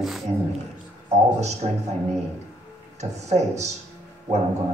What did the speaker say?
In me all the strength I need to face what I'm going to.